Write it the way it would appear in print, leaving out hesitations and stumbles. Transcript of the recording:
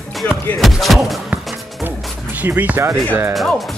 You don't get it. No. He reached out his ass. No.